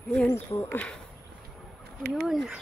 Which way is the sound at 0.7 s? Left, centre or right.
Centre.